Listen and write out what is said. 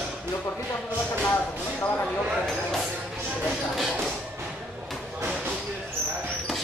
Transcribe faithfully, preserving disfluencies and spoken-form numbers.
Y lo cortito no va a hacer nada, porque no trabaja ni obra ni nada. Ya está.